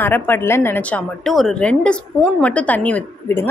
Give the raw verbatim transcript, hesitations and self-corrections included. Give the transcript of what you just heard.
அரைப்படலைன்னு நினச்சா மட்டும் ஒரு ரெண்டு ஸ்பூன் மட்டும் தண்ணி விடுங்க.